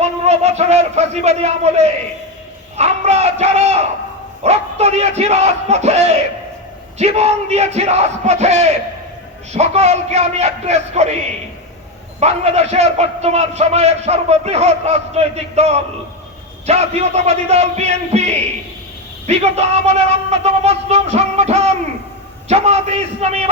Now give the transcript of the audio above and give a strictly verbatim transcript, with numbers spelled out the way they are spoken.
পনেরো বছরের ফ্যাসিবাদী আমলে আমরা যারা রক্ত দিয়েছি রাজপথে, জীবন দিয়েছি রাজপথে, সকলকে আমি অ্যাড্রেস করি। বাংলাদেশের বর্তমান সময়ের সর্ববৃহৎ রাজনৈতিক দল জাতীয়তাবাদী দল বিএনপি, বিগত আমলের অন্যতম মজলুম সংগঠন জামাতে ইসলামী।